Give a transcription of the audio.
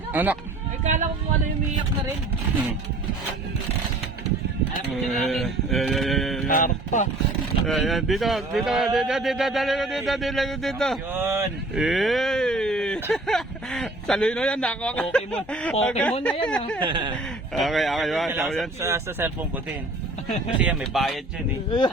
Anak. Ay, kala ko kung ano yung umiyak na rin. Ay, picture natin. Harap pa. Ayan, dito, dito, dito, dito, dito, dito, dito, dito. Yun. Eh. Salino yan, nako. Pokemon. Pokemon na yan ah. Okay, ba? Sabi yan. Sa cellphone ko din. Kasi yan, may bayad yun eh.